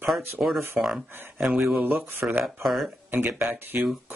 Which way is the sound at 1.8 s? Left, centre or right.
Right.